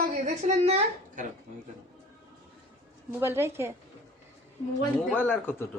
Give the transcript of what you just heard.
দেখছিলেন না? খারাপ তুমি খারাপ। মোবাইল রেখে। মোবাইল আর কতটুকু?